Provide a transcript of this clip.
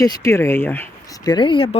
Ще спірея. Спірея.